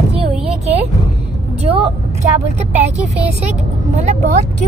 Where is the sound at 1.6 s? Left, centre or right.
Right.